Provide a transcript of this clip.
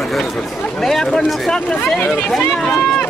Vea por nosotros, ¿eh?